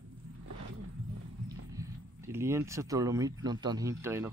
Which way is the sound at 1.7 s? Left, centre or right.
Centre.